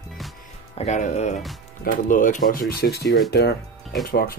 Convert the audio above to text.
I got a little Xbox 360 right there. Xbox.